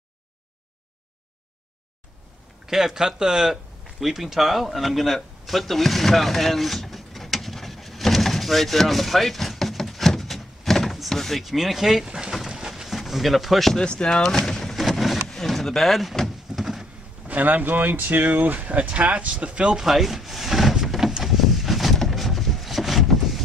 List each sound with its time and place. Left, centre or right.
2.6 s speech: centre
4.0 s a sound: centre
13.7 s speech: centre
14.9 s a sound: centre
15.2 s speech: centre
16.5 s a sound: centre
17.3 s speech: right
19.8 s speech: centre
20.9 s vehicle: centre